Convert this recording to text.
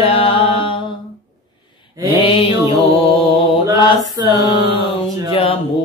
Em oblação de amor.